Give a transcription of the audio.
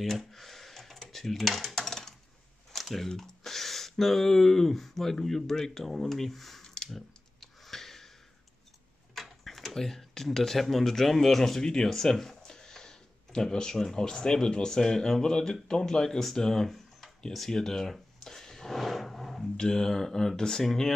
Here till the no, why do you break down on me? Yeah. Why didn't that happen on the German version of the video? So I was showing how stable it was. So, what I don't like is the, yes, here the thing here.